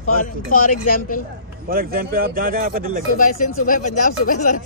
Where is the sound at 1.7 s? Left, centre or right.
Right.